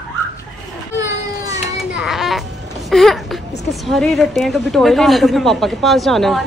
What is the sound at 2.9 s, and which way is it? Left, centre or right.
A woman's voice, centre.